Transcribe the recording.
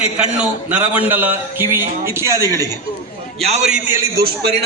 ಕಣ್ಣು, ನರಮಂಡಲ, ಕಿವಿ ಇತ್ಯಾದಿಗಳಿಗೆ ಯಾವ ರೀತಿಯಲ್ಲಿ ದುಷ್ಪರಿಣಾಮ.